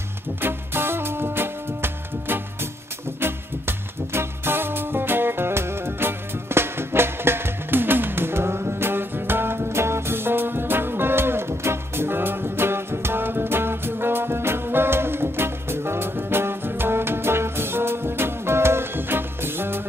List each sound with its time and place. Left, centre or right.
0.4 s music: right